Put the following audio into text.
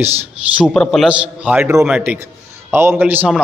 Super plus hydromatic. आओ uncle जी सामने।